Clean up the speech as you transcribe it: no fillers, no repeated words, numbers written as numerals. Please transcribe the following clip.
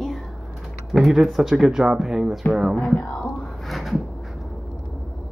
I mean, he did such a good job painting this room. I know.